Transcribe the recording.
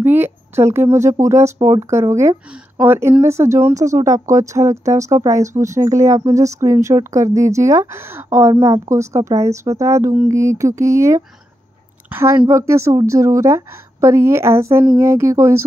भी चल के मुझे पूरा सपोर्ट करोगे। और इनमें से जो सा सूट आपको अच्छा लगता है उसका प्राइस पूछने के लिए आप मुझे स्क्रीनशॉट कर दीजिएगा और मैं आपको उसका प्राइस बता दूंगी, क्योंकि ये हैंडवर्क के सूट ज़रूर है पर ये ऐसा नहीं है कि कोई।